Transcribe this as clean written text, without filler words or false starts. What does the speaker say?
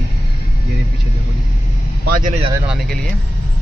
ये पीछे देखो जी, 5 जने जा रहे हैं लड़ाने के लिए।